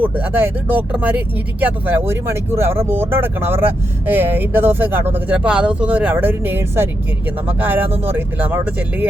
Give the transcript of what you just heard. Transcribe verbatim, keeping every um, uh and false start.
ഉണ്ട്. അതായത് ഡോക്ടർമാർ ഇരിക്കാത്ത സ്ഥലം. ഒരു മണിക്കൂർ അവരുടെ ബോർഡ് അടക്കണം, അവരുടെ ഇന്ന ദിവസം കാണുമെന്നൊക്കെ. ചിലപ്പോൾ ആ ദിവസം ഒന്നും അവിടെ ഒരു നേഴ്സായിരിക്കും ഇരിക്കും. നമുക്ക് ആരാന്നൊന്നും അറിയത്തില്ല. നമ്മളവിടെ ചെല്ലുക.